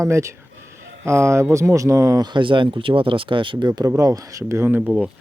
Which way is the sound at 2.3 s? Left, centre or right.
Right.